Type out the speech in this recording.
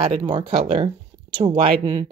Added more color to widen.